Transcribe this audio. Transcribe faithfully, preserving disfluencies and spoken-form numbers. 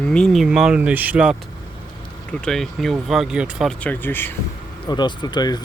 Minimalny ślad tutaj nieuwagi, otwarcia gdzieś oraz tutaj jest.